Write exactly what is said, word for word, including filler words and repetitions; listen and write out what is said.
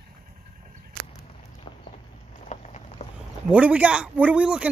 What do we got? What are we looking